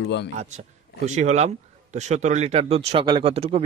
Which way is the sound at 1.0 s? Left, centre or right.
Right.